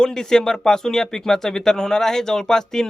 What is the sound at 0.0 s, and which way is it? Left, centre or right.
Speech, left.